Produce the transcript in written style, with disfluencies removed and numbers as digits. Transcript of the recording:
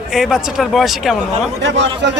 এই বাচ্চাটার বয়স কেমন মামা? এটা বয়স চলতে।